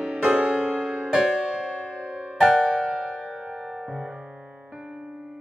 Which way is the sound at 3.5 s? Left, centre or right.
Centre.